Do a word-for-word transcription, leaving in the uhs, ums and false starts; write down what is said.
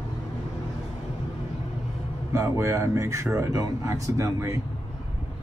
That way I make sure I don't accidentally.